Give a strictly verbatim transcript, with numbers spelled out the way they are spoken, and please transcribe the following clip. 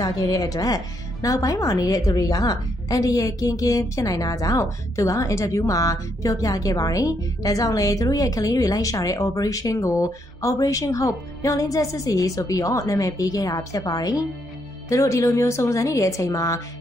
ခဲ့တဲ့အတွက် နောက်ပိုင်းမှာနေတဲ့သူတွေကအန္တရာယ်ကင်းကင်းဖြစ်နိုင်တာကြောင့် သူကအင်တာဗျူးမှာပြောပြခဲ့ပါတယ်။ဒါကြောင့်လေ သူတို့ရဲ့ကလေးတွေလိုက်ရှာတဲ့ operation ကို Operation Hope မျှော်လင့်ချက်စစ်ဆင်ရေးဆိုပြီးတော့နာမည်ပေးခဲ့တာဖြစ်ပါတယ်။သူတို့ဒီလိုမျိုးစုံစမ်းနေတဲ့အချိန်မှာ